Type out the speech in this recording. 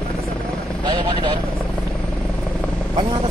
Saya monitor. Paling atas.